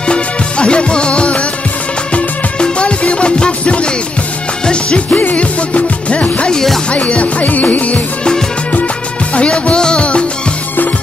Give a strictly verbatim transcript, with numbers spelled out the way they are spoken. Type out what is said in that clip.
آه يا ماما مالك مطلوب تبغيك مشي كيفك، حي حي حي. آه يا ماما.